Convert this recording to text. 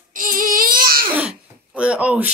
Oh.